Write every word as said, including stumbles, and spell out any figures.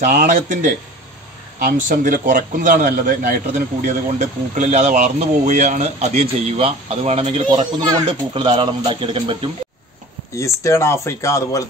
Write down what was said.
ചാണകത്തിന്റെ അംശം ഇതിൽ കുറക്കുന്നതാണ് നല്ലത്. നൈട്രജൻ കൂടിയത് കൊണ്ട് പൂക്കളില്ലാതെ വളർന്നു പോവുകയാണ് അധികം ചെയ്യുക. അത് വേണമെങ്കിൽ കുറക്കുന്നത് കൊണ്ട് പൂക്കൾ ധാരാളം ഉണ്ടാക്കിയെടുക്കാൻ പറ്റും. ഈസ്റ്റേൺ ആഫ്രിക്ക അതുപോലെ.